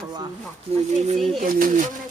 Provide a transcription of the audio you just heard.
นี่ นี่ ตัวนี้นี่